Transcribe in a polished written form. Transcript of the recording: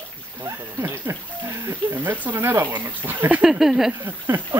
And that's what an adult one looks like.